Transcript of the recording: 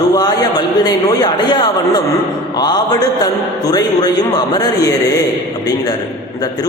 அருவாய வல்வினை நோய் அடையா வண்ணம் ஆவடு தன் துறை உறையும் அமரர் ஏரே அப்படிங்கிறாரு. இந்த.